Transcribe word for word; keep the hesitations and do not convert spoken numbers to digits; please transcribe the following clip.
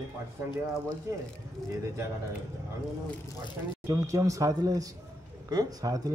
Partition দেওয়া বলছে যে এদের জায়গাটা রয়েছে। আমি বললাম পার্টিশন। কেমন কেমন সাঁওতালে? হুম? সাঁওতালে।